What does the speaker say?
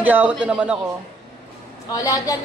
Gawat na naman ako. O, lahat yan.